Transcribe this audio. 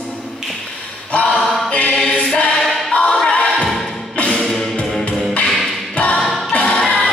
Is that alright?